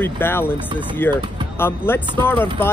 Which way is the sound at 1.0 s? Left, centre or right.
Centre.